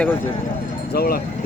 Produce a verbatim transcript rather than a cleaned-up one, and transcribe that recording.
जवळ.